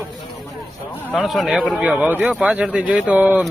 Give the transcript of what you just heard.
301 રૂપિયા ભાવ થયો. પાછળથી જોઈ તો.